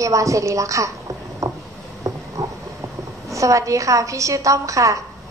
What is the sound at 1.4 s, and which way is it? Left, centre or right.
Boat, right.